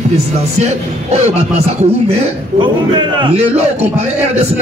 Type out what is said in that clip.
Présidentielle oyo bato baza koume lelo ocompare RDC.